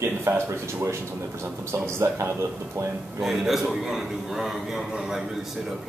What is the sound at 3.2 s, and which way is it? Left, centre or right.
A man's voice, centre.